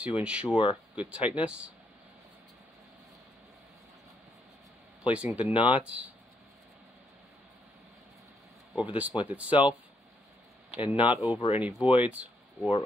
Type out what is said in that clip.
To ensure good tightness, placing the knot over the splint itself and not over any voids or